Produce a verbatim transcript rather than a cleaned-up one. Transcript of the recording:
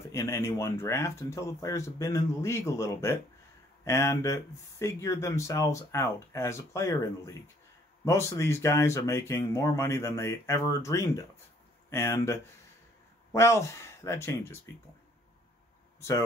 in any one draft until the players have been in the league a little bit and figured themselves out as a player in the league. Most of these guys are making more money than they ever dreamed of. And, well, that changes people. So